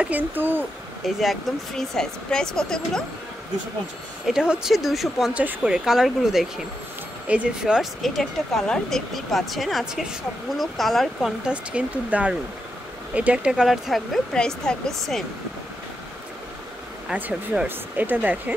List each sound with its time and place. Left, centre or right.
0.0 s speech: right
1.0 s speech: centre
4.3 s speech: centre
5.3 s speech: centre
5.7 s speech: centre
8.0 s speech: centre
11.4 s speech: centre
17.1 s speech: centre